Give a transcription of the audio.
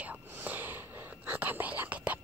Nga kami lang kita.